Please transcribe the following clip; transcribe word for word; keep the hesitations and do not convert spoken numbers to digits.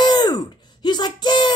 Dude! He's like, dude!